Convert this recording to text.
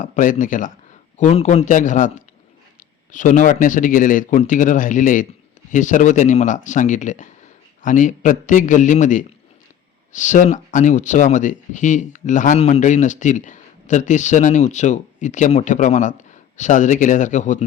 प्रयत्न केला. कोणकोणत्या घरात सोनं वाटण्यासाठी गेलेले आहेत, कोणती घरं राहिलेली आहेत, हे सर्व त्यांनी मला सांगितले. आणि प्रत्येक गल्लीमध्ये सण आणि उत्सवामध्ये ही लहान मंडळी नसतील तर ते सण आणि उत्सव इतक्या मोठ्या प्रमाणात साजरे केल्यासारखं होत नाही.